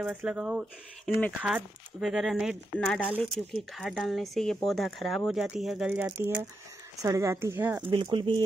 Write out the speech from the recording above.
बस लगाओ, इनमें खाद वगैरह नहीं ना डालें, क्योंकि खाद डालने से ये पौधा ख़राब हो जाती है, गल जाती है, सड़ जाती है। बिल्कुल भी।